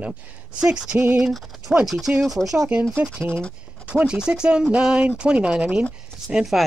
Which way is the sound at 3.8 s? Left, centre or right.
Centre.